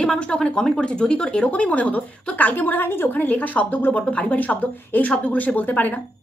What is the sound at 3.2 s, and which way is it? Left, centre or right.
Speech, left.